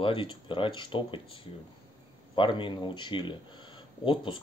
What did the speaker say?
Гладить, убирать, штопать в армии научили. Отпуск.